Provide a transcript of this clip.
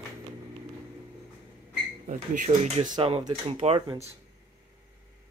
Let me show you just some of the compartments.